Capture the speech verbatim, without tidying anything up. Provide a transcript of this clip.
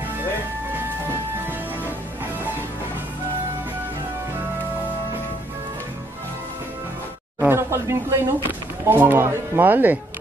Oh. Ng Calvin Klein, no? Oo, mahal eh.